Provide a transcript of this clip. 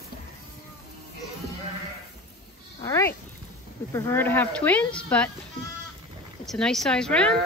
All right, we prefer to have twins, but it's a nice size ram.